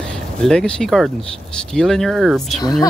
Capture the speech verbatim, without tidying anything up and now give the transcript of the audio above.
Legacy Gardens, stealing your herbs when you're